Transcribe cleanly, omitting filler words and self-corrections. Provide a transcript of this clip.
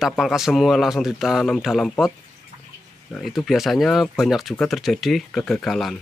Kita pangkas semua langsung ditanam dalam pot. Nah, itu biasanya banyak juga terjadi kegagalan.